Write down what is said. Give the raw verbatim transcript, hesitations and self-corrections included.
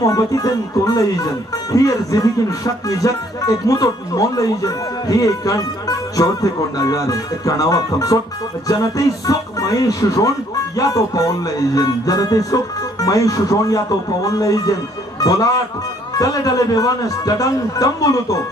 मोहब्बती तेन तुन लईजन हियर जिंदगी शक निजक एक मुतो मोन लईजन ही कण चोरथे कोंडा जारे एक कणावा थमसोट जनते सुख मई शुशोन या तो पवन लईजन जनते सुख मई शुशोन या तो पवन लईजन बोलाट डले डले बेवानस डडंग डम्बुलु तो।